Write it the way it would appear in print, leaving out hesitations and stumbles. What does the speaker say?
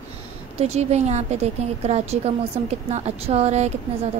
तो जी भाई यहाँ पे देखेंगे कराची का मौसम कितना अच्छा हो रहा है, कितना ज़्यादा।